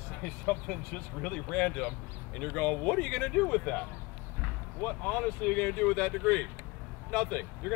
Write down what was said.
Say something just really random, and you're going, what are you going to do with that? What honestly are you going to do with that degree? Nothing. You're